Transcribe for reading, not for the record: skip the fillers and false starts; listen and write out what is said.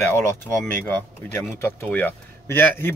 Alatt van még a ugye mutatója. Ugye.